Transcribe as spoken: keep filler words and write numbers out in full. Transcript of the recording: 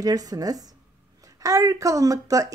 Bilirsiniz. Her kalınlıkta.